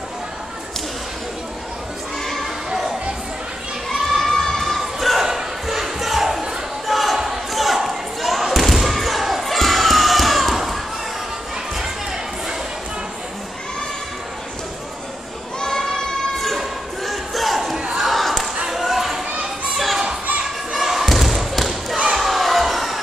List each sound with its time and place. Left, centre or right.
4.0 s crowd: centre
4.4 s crowd: centre
4.7 s a sound: centre
5.7 s crowd: centre
6.9 s a sound: centre
7.5 s basketball bounce: centre
8.6 s thump: centre
16.3 s crowd: centre
17.9 s battle cry: centre
18.7 s basketball bounce: centre
20.7 s basketball bounce: centre
22.2 s a sound: centre